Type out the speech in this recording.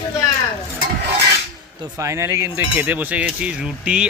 তো ফাইনালি কিন্তু খেতে বসে গেছি রুটি।